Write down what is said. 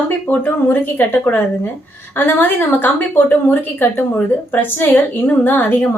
கம்பி போட்டு முறுக்கி கட்டக்கூடாதுங்க. அந்த மாதிரி நம்ம கம்பி போட்டு முறுக்கி கட்டும் பொழுது பிரச்சனைகள் இன்னும் தான் அதிகமாக.